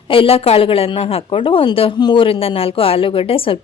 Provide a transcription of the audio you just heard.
ಎಲ್ಲ ಕಾಳುಗಳನ್ನು ಹಾಕ್ಕೊಂಡು ಒಂದು 3ರಿಂದ 4 ಆಲೂಗಡ್ಡೆ, ಸ್ವಲ್ಪ.